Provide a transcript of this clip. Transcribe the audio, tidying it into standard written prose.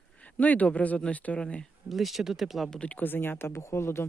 Ну і добре, з одної сторони. Ближче до тепла будуть козенята, бо холодом.